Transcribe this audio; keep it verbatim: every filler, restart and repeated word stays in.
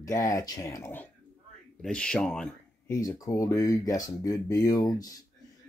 Guy Channel. But that's Sean. He's a cool dude. Got some good builds.